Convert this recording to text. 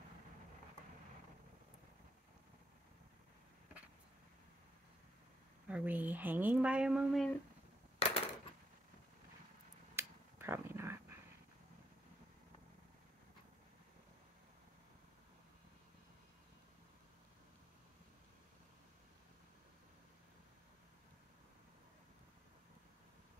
Are we hanging by a moment? Probably not.